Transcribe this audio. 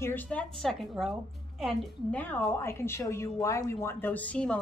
Here's that second row, and now I can show you why we want those seam